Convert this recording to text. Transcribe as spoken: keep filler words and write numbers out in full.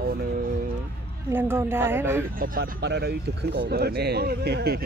Lần còn ra bắt bắt bắt đây chụp khưng cầu rồi nè.